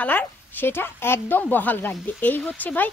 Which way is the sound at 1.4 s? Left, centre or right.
Left.